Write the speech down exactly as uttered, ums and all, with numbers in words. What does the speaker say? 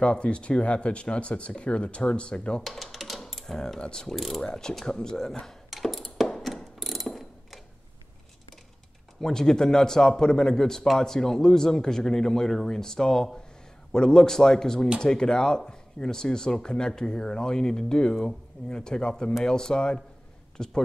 Off these two half-inch nuts that secure the turn signal, and that's where your ratchet comes in. Once you get the nuts off, put them in a good spot so you don't lose them, 'cause you're gonna need them later to reinstall. What it looks like is when you take it out, you're gonna see this little connector here, and all you need to do, you're gonna take off the male side, just push